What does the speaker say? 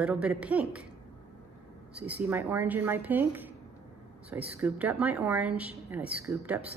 Little bit of pink. So you see my orange and my pink? So I scooped up my orange and I scooped up